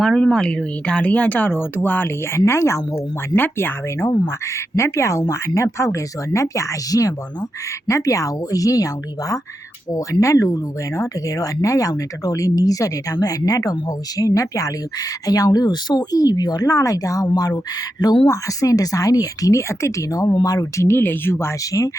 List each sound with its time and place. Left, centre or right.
0.0 s speech: centre; by 2.4 s left
2.5 s speech: left
3.3 s speech: left
9.9 s speech: left
15.3 s speech: left
18.3 s speech: left
20.8 s speech: left
21.6 s speech: left